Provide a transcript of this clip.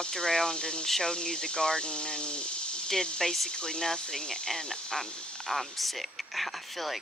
Walked around and showed you the garden and did basically nothing, and I'm sick. I feel like